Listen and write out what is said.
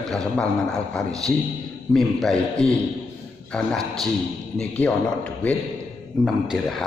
Salman Al Farisi mimbai nasji niki ana duit 6 dirham.